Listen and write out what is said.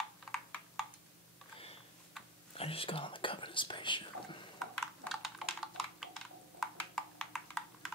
I just got on the Covenant spaceship.